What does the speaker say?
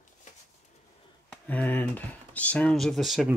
And Sounds of the